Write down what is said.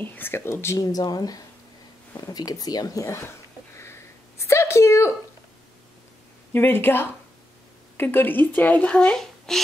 He's got little jeans on. I don't know if you can see him here. So cute! You ready to go? Gonna go to Easter egg hunt?